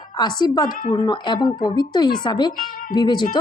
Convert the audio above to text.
আশীর্বাদপূর্ণ এবং পবিত্র হিসাবে বিবেচিত।